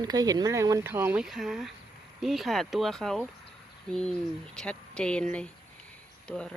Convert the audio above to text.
เคยเห็นแมลงวันทองไหมคะ นี่ค่ะตัวเขา นี่ชัดเจนเลย ตัว